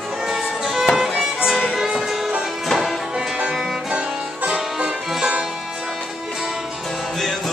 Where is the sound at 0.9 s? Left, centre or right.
Centre.